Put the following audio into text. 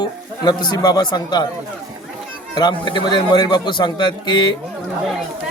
नथुसिंग बाबा सांगतात, रामकथेमध्ये मरेर बापू सांगतात की.